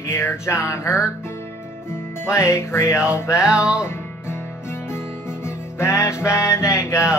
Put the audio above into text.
Hear John Hurt play Creole Belle, Spanish Fandango.